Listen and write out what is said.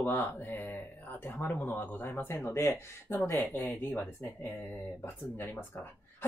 は、当てはまるものはございませんので、なので、D はですね、×になりますから。はい。